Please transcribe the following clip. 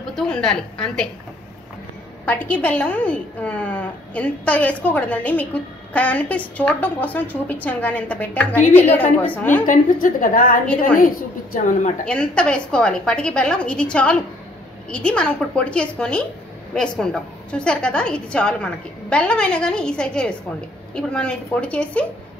కలుపుతూ ఉండాలి అంతే. పటికి బెల్లం ఎంత వేసుకోకూడదండి, మీకు చూడడం కోసం చూపించాం కానీ ఎంత పెట్టాం కానీ టీవీలో కోసం కనిపించదు కదా, అందుకని చూపించామన్నమాట. ఎంత వేసుకోవాలి పటికి బెల్లం, ఇది చాలు. ఇది మనం ఇప్పుడు పొడి చేసుకొని వేసుకుంటాం. చూసారు కదా, ఇది చాలు మనకి. బెల్లం అయినా కానీ ఈ సైజే వేసుకోండి. ఇప్పుడు మనం ఇది పొడి చేసి